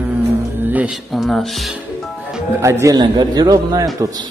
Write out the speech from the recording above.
Здесь у нас отдельная гардеробная, тут.